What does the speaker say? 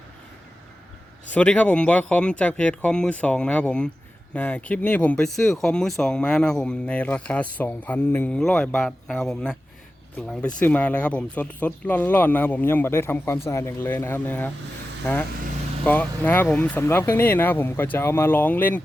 สวัสดีครับผมบอยคอมจากเพจคอมมือสองนะครับผมนะคลิปนี้ผมไปซื้อคอมมือสองมานะครับผมในราคา 2,100 บาทนะครับผมนะ กำลังไปซื้อมาแล้วครับผมสดสดร้อนๆนะครับผมยังไม่ได้ทำความสะอาดอย่างเลยนะครับเนี่ยฮะ นะฮะ ก็นะครับผมสำหรับเครื่องนี้นะครับผมก็จะเอามาลองเล่น